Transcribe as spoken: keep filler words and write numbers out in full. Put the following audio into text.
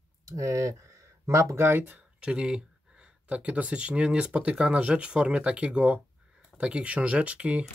Map Guide, czyli takie dosyć niespotykana rzecz w formie takiego, takiej książeczki.